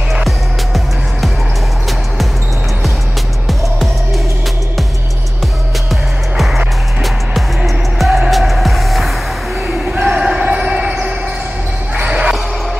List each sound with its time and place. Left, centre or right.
3.4 s music: centre
6.3 s music: centre
9.7 s basketball bounce: centre
11.9 s music: centre